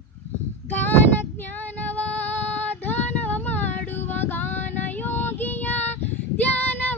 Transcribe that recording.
ಗಾನ ಜ್ಞಾನವ ದಾನವ ಮಾಡುವ ಗಾನ ಯೋಗಿಯ ಧ್ಯಾನವ.